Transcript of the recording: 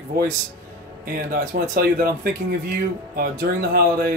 Voice, and I just want to tell you that I'm thinking of you during the holidays.